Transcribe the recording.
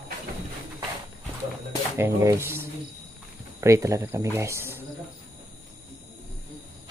Ayan guys. Pray talaga kami, guys.